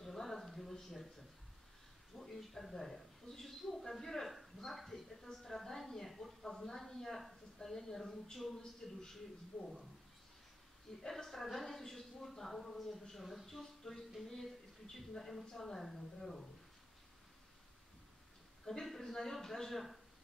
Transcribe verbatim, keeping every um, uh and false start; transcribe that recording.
Стрела разбила сердце. Ну и так далее. По существу у Кабира бхакти – это страдание от познания состояния разлученности души с Богом. И это страдание существует на уровне душевных чувств, то есть имеет исключительно эмоциональную природу. Кабир признает даже